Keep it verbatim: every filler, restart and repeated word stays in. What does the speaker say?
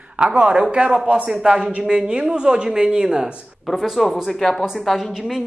Agora, eu quero a porcentagem de meninos ou de meninas? Professor, você quer a porcentagem de meninos.